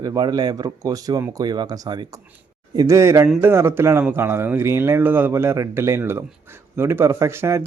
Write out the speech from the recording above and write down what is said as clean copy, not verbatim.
ഒരുപാട് labour cost നമുക്ക് ഒഴിവാക്കാൻ സാധിക്കും. ഇത് രണ്ട് നിറത്തിലാണ് നമുക്ക് കാണാറ്. ഗ്രീൻ ലൈൻ ഉള്ളതും അതുപോലെ റെഡ് ലൈൻ ഉള്ളതും. ഒന്നുകൂടി പെർഫെക്ഷനായിട്ട്.